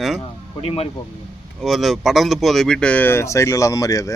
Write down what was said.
கொடி மாதிரி போகுங்க. ஓ, அந்த படர்ந்து போகுது வீட்டு சைட்லலாம் அந்த மாதிரி அது.